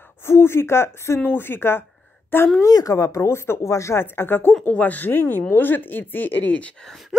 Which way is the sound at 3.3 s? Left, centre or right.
Left.